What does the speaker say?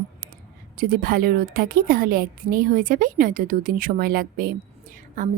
যদি ভালো রোদ থাকে তাহলে একদিনেই হয়ে যাবে, নয়তো দুদিন সময় লাগবে।